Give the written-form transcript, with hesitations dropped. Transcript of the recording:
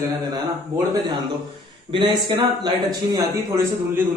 लेना देना है ना, बोर्ड पे ध्यान दो, बिना इसके ना लाइट अच्छी नहीं आती, थोड़ी सी धुंधली।